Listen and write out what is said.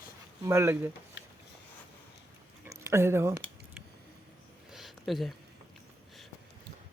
ভালো লাগছে। এই দেখো, এই যে।